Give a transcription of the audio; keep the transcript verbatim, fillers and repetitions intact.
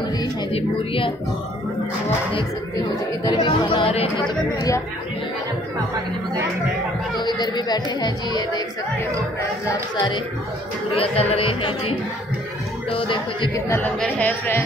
रही है जी पूरियाँ, वो आप देख सकते हो जी। इधर भी बना रहे हैं जी पूरियाँ, तो इधर भी बैठे हैं जी। ये देख सकते हो फ्रेंड्स आप सारे पूरियाँ तल रहे हैं जी। तो देखो जी कितना लंगर है फ्रेंड्स।